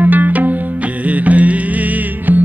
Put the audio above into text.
ए है।